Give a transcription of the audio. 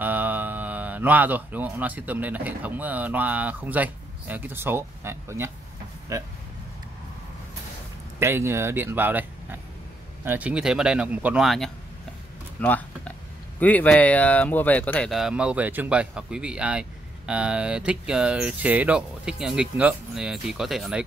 Loa rồi đúng không? Loa system đây là hệ thống loa không dây, kỹ thuật số. Đấy, vâng nhá. Đấy. Đây điện vào đây. Đấy. Chính vì thế mà đây là một con loa nhá. Loa. Đấy. Quý vị về mua về có thể là mua về trưng bày, hoặc quý vị ai thích chế độ, thích nghịch ngợm thì có thể lấy.